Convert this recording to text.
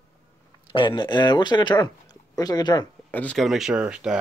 And it works like a charm. Works like a charm. I just got to make sure that